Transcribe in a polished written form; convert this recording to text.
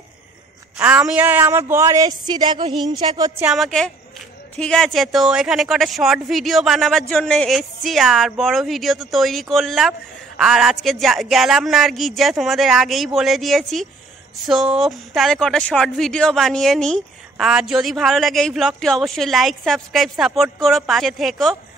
আমি আর আমার বর এসছি, দেখো হিংসা করছে আমাকে, ঠিক আছে। তো এখানে কটা শর্ট ভিডিও বানাবার জন্য এসছি, আর বড় ভিডিও তো তৈরি করলাম। আর আজকে গেলাম না আর গির্জায়, তোমাদের আগেই বলে দিয়েছি। সো তাহলে কটা শর্ট ভিডিও বানিয়ে নিই। আর যদি ভালো লাগে এই ভ্লগটি অবশ্যই like, subscribe, support করো, পাশে থেকো।